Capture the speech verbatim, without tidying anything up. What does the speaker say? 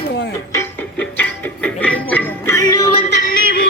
வள்ளுவன் தன்னை.